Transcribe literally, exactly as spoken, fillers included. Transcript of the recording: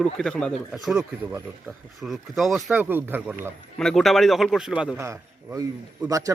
সুরক্ষিত এখন বাদর? সুরক্ষিত বাদরটা, সুরক্ষিত অবস্থায় ওকে উদ্ধার করলাম। মানে গোটা বাড়ি দখল করছিল বাদর? হ্যাঁ, ওই ওই বাচ্চা।